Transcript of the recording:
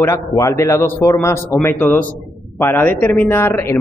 Ahora, ¿cuál de las dos formas o métodos para determinar el